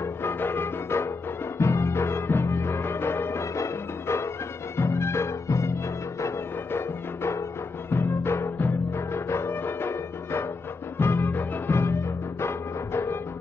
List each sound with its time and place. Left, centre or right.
0.0 s music: left
7.9 s music: left